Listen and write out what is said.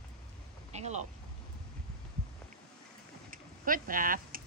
En galop. Goed, braaf.